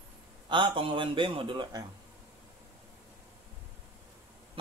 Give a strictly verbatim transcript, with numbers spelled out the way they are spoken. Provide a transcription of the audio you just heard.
A kongruen B modulo M.